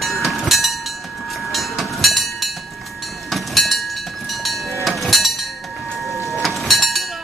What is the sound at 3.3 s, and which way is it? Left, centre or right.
Vehicle, centre.